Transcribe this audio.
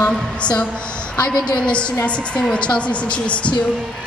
So I've been doing this gymnastics thing with Chelsea since she was 2.